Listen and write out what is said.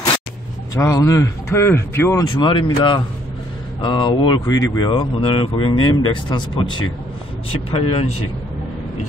자, 오늘 토요일 비오는 주말입니다. 5월 9일이고요. 오늘 고객님 렉스턴 스포츠 18년식.